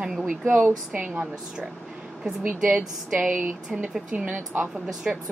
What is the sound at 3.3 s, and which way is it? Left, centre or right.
Speech, right.